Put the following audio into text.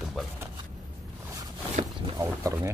Tebal. Ini outernya.